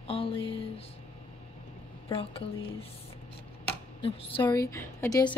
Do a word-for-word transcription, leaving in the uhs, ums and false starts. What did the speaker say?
Olives, broccolis. No, sorry, I did.